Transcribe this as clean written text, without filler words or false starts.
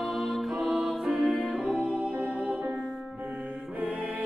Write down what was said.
風を胸。